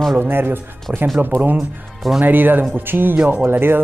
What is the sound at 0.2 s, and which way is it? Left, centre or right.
Speech, right.